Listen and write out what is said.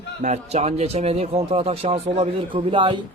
Mertcan geçemedi. Kontratak şansı olabilir Kubilay.